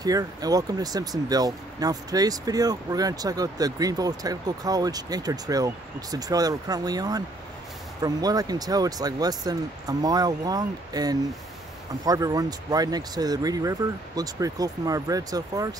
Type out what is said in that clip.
Here, and welcome to Simpsonville. Now for today's video, we're going to check out the Greenville Technical College Nature Trail, which is the trail that we're currently on. From what I can tell, it's like less than a mile long, and part of it runs right next to the Reedy River. Looks pretty cool from what I've read so far.